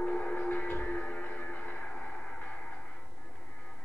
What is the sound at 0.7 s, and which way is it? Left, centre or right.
Music, left.